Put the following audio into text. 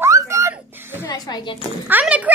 Can I try again? I'm gonna.